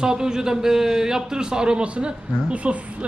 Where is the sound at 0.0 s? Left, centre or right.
Centre.